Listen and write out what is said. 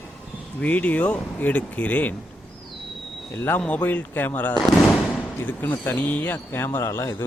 Video எடுக்கிறேன். எல்லாம் mobile camera தான். இதுக்குன்னு தனியாக கேமராலாம் எதுவும்.